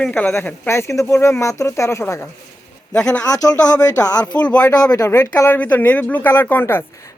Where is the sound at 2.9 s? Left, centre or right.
Centre.